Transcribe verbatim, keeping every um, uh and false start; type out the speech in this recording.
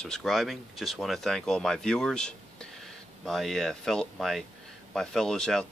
Subscribing. Just want to thank all my viewers, my uh, fellow, my my fellows out.